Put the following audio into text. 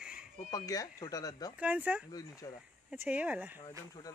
वो पक गया है, छोटा वाला एकदम। कौन सा? वो नीचे वाला। अच्छा, ये वाला। हाँ, एकदम छोटा।